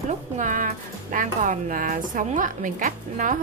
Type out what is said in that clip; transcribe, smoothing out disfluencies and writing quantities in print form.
Lúc đang còn sống á, mình cắt nó.